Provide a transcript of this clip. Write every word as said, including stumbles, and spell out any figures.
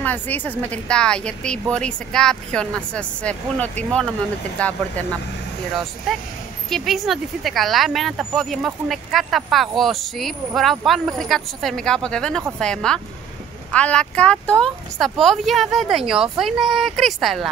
Μαζί σας μετρητά, γιατί μπορεί σε κάποιον να σας πούνε ότι μόνο με μετρητά μπορείτε να πληρώσετε. Και επίσης να ντυθείτε καλά. Εμένα τα πόδια μου έχουν καταπαγώσει, φοράω πάνω μέχρι κάτω στα θερμικά, οπότε δεν έχω θέμα. Αλλά κάτω στα πόδια δεν τα νιώθω, είναι κρύσταλλα.